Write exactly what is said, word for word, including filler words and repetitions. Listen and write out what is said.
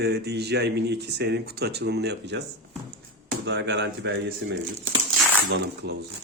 D J I Mini iki S'nin kutu açılımını yapacağız. Burada garanti belgesi mevcut. Kullanım kılavuzu.